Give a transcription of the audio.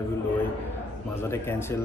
লৈ মাজতে কেঞ্চেল।